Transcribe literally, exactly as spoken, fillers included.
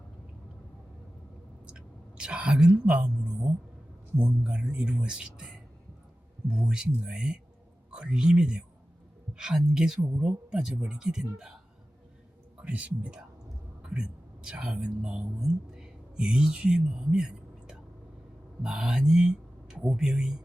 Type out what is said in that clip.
작은 마음으로 뭔가를 이루었을 때 무엇인가에 걸림이 되고 한계 속으로 빠져버리게 된다. 그랬습니다. 그런 작은 마음은 여의주의 마음이 아닙니다. 많이 보배의.